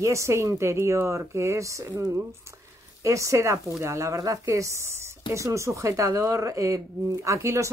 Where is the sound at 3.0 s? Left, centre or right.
Right.